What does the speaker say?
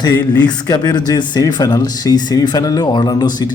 Leagues কাপের যে semifinal, সেই সেমিফাইনালে অরল্যান্ডো সিটি।